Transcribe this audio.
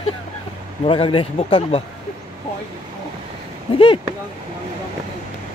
Mura kag bukag ba? Sige.